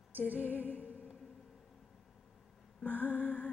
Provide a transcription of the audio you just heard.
City, my.